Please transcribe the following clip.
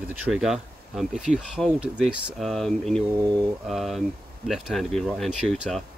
The trigger. If you hold this in your left hand, if you're a right hand shooter,